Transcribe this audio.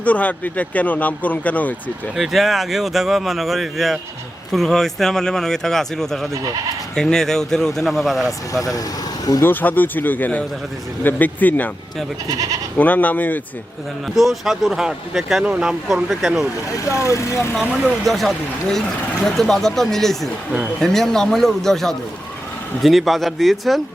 সাধুর হাট এটা কেন নামকরণ কেন হয়েছে এটা? এটা আগে ওদাগো মনে করে এটা পূর্ব পাকিস্তান আমলে মনে করে থাকা আসিল ওদা সাধু এনে এটা ওদের ওদের নামে বাজার আছে, বাজারে। উদয় সাধু ছিল এখানে। ওদের সাথে ছিল। এটা ব্যক্তির নাম? হ্যাঁ, ব্যক্তি। ওনার নামই হয়েছে। ওদের নাম। উদয় সাধুর হাট এটা কেন নামকরণটা কেন হলো? এটা ওই মিয়ার নাম হলো উদয় সাধু, এই যেহেতু বাজারটা মিলেছে, মিয়ার নাম হলো উদয় সাধু। যিনি বাজার দিয়েছেন।